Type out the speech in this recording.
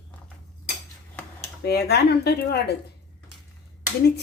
വേകാനുണ്ട് ഒരുപാട്. ഇതിന്.